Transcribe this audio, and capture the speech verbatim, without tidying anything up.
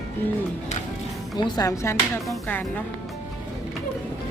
นี่ หมูสามชั้นที่เราต้องการเนาะ